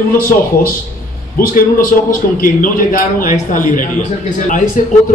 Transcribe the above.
Unos ojos, busquen unos ojos con quien no llegaron a esta librería. A ese otro.